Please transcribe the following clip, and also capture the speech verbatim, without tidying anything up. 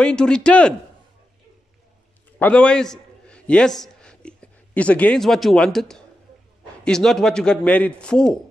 Going to return. Otherwise, yes, it's against what you wanted. It's not what you got married for.